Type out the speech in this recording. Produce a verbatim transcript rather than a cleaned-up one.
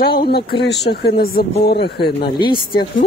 На крышах и на заборах, и на листьях. Ну,